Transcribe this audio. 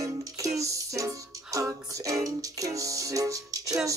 And kisses, hugs and kisses, just.